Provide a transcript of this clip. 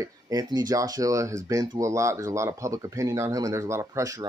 Anthony Joshua has been through a lot. There's a lot of public opinion on him, and there's a lot of pressure.